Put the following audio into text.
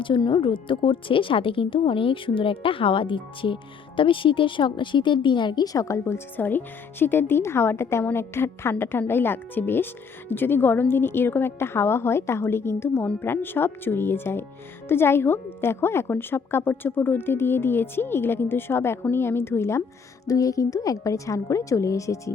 জন্য রোদ তো করছে, সাথে কিন্তু অনেক সুন্দর একটা হাওয়া দিচ্ছে। তবে শীতের দিন আর কি, সকাল বলছি সরি, শীতের দিন হাওয়াটা তেমন একটা ঠান্ডা ঠান্ডাই লাগছে বেশ। যদি গরম দিনে এরকম একটা হাওয়া হয় তাহলে কিন্তু মন প্রাণ সব জুড়িয়ে যায়। তো যাই হোক, দেখো এখন সব কাপড় চোপড় রোদে দিয়ে দিয়েছি, এগুলা কিন্তু সব এখনই আমি ধুইলাম, ধুয়ে কিন্তু একবারে ছান করে চলে এসেছি।